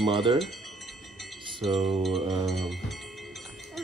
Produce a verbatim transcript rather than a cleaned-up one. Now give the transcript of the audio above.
Mother. So um,